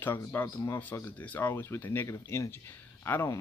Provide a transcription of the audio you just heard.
Talking about the motherfuckers that's always with the negative energy. I don't.